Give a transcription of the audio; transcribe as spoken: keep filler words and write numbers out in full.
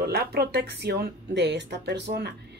La protección de esta persona.